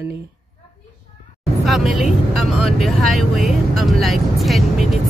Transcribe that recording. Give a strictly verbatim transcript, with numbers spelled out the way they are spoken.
Family, I'm on the highway. I'm like ten minutes.